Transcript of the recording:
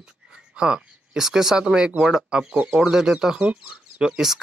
हाँ, इसके साथ मैं एक वर्ड आपको और दे देता हूँ जो इसका।